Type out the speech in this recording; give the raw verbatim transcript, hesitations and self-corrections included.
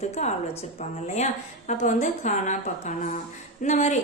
ஆள் வச்சுருப்பாங்க இல்லையா? அப்போ வந்து கானா பக்கானா இந்த மாதிரி.